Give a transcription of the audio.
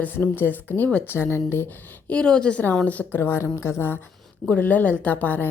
దర్శనం చేసుకుని వచ్చానండి. ఈరోజు శ్రావణ శుక్రవారం కదా, గుడిలో లలితా పారాయణ.